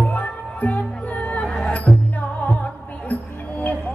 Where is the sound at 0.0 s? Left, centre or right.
Left.